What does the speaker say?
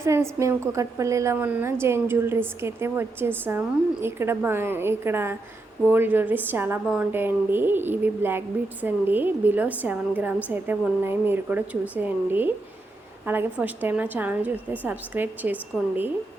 Friends, మేము కూకట్పల్లిలో ఉన్న జైన్ జ్యువెలరీస్కి అయితే వచ్చేసాం. ఇక్కడ గోల్డ్ జ్యువెలరీస్ చాలా బాగుంటాయండి. ఇవి బ్లాక్ బీడ్స్ అండి. బిలో 7 గ్రామ్స్ అయితే ఉన్నాయి. మీరు కూడా చూసేయండి. అలాగే ఫస్ట్ టైం నా ఛానల్ చూస్తే సబ్స్క్రైబ్ చేసుకోండి.